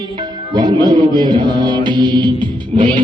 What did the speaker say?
வானோகராணி.